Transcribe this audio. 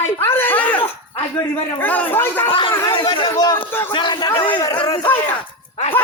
আরে। আজ বেড়ি বাইরে।